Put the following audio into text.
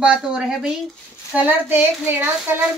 बात और है भाई, कलर देख लेना, कलर।